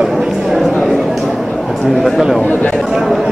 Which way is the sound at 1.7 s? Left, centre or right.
Centre.